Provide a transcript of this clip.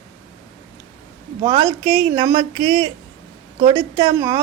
வாழ்க்கை நமக்கு கொடுத்த.